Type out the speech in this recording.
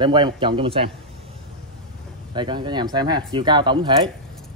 Em quay một vòng cho mình xem. Đây cả nhà mình xem ha, chiều cao tổng thể.